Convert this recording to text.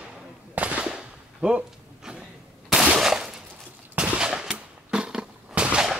Ho.